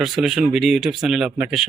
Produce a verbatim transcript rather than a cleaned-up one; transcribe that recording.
Solution BD YouTube চ্যানেলে আপনাকে।